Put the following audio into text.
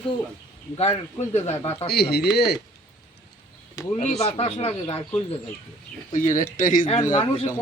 গাড় খুলতে যায় বাতাস এই হিরে। বললি বাতাস লাগে গাড় খুলতে যাইতে। ওই এর একটা। এখন মানুষ।